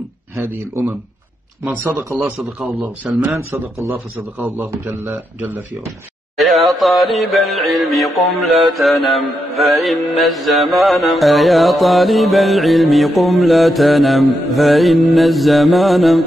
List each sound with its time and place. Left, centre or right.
1.6 s speech: right
2.1 s music: centre
3.0 s speech: centre
4.6 s a man's voice: right
6.3 s music: centre